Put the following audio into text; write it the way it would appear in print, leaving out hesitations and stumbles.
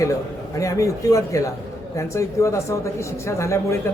केलं आणि आम्ही युक्तिवाद केला. त्यांचा युक्तिवाद असा होता की शिक्षा झाल्यामुळे.